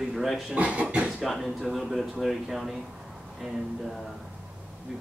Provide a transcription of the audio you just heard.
Direction. It's gotten into a little bit of Tulare County, and we've